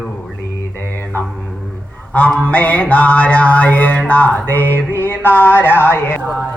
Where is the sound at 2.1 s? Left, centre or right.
Centre.